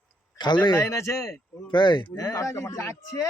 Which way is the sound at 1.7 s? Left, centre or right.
Left.